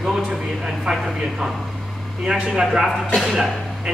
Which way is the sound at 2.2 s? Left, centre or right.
Centre.